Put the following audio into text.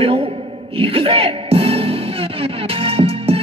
行くぜ。